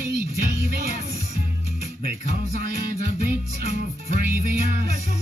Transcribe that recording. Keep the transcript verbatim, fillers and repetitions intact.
Devious, because I had a bit of previous.